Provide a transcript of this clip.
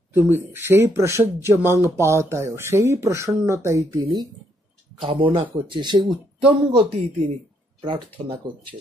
তুমি সেই প্রসজ্য মাং পাতায়, সেই প্রসন্নতাই তিনি কামনা করছে, সেই উত্তম গতি তিনি প্রার্থনা করছেন।